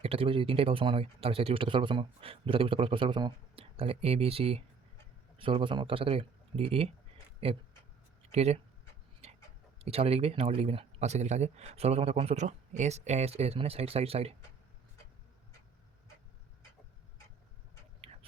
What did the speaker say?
একটা ত্রিভুজ যদি তিনটাই বাহু সমান হয় তাহলে সেই ত্রিভুজটা তো সর্বসম, দুটো ত্রিভুজ তো পরস্পর সর্বসম। তাহলে ABC সর্বসম কার সাথে? DEF। ঠিক আছে, ইচ্ছা হলে লিখবে, না হলে লিখবে না। পাশে লেখা আছে সর্বসমতা কোন সূত্র? SSS, মানে side side side.